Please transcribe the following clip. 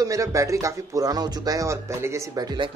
तो मेरा बैटरी काफ़ी पुराना हो चुका है और पहले जैसी बैटरी लाइफ।